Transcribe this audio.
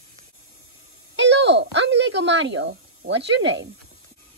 Hello, I'm Lego Mario. What's your name?